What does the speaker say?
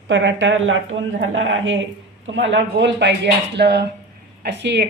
पराठा लाटून झाला आहे. तुम्हाला गोल पाहिजे असलं अशी एक.